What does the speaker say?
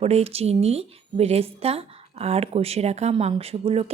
পরে চিনি, বেরেস্তা আর কষে রাখা মাংসগুলোকে।